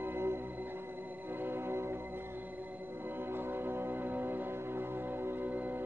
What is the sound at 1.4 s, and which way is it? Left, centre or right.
Music, right.